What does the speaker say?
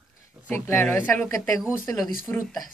Sí, claro, es algo que te gusta y lo disfrutas.